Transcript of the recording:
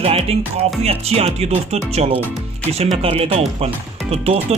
Writing काफ़ी अच्छी आती है दोस्तों। चलो इसे मैं कर लेता हूँ ओपन। तो दोस्तों।